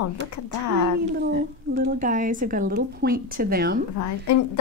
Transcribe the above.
Look at that. Tiny little guys. They've got a little point to them. Right. And